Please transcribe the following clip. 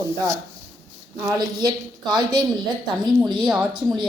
கொண்டார். 4. காயிதே மில்லத் தமிழ் மொழியை ஆட்சி மொழியாக.